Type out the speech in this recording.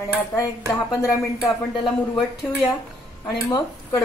आणि आता एक 10-15 मिनिटं आपण त्याला मुरवत ठेवूया आणि मग.